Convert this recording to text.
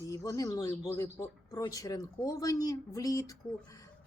Вони мною були прочеренковані влітку.